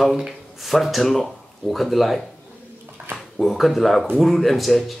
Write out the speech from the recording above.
Farjanno wuu ka dilaacay, wuxuu ka dilaacay Kuwuruud MCH.